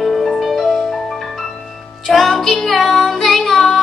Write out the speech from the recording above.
Drunk and grumbling.